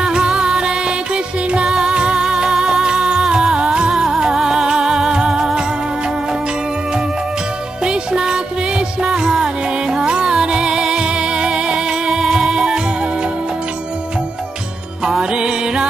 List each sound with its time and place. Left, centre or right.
0.0 s music: centre
7.8 s music: centre
15.0 s music: centre